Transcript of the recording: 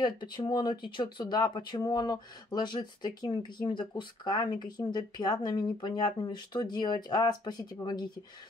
Почему оно течет сюда, почему оно ложится такими какими-то кусками, какими-то пятнами непонятными, что делать, а, спасите, помогите.